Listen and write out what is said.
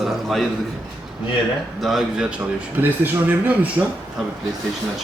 Ayırdık. Niye lan? Daha güzel çalıyor şu an. PlayStation oynayabiliyor muyuz şu an? Tabii PlayStation.